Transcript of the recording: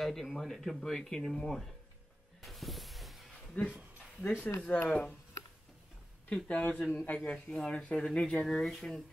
I didn't want it to break anymore. This is 2000, I guess you want to say the new generation.